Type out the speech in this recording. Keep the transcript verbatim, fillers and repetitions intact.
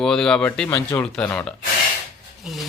పోదు కాబట్టి మంచిగా ఉడుకుతుంది అనమాట.